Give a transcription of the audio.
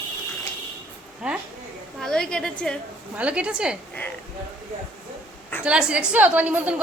হ্যাঁ, ভালোই কেটেছে। ভালো কেটেছে। চলে আসছি, দেখছো তোমার নিমন্ত্রণ।